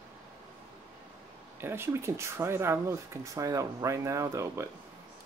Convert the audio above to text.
And actually we can try it out. I don't know if we can try it out right now though, but.